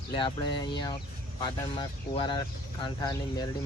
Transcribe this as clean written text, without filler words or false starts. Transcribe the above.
એટલે આપણે અહીંયા પાટણમાં કુંવારા કાંઠાની મેલડી.